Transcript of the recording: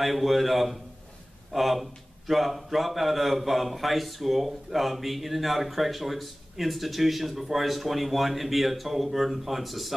I would drop out of high school, be in and out of correctional institutions before I was 21, and be a total burden upon society.